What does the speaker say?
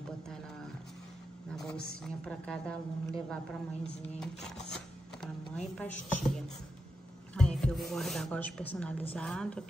Botar na bolsinha pra cada aluno levar pra mãezinha em casa. Pra mãe e pra tia. Aí aqui eu vou guardar agora os personalizados.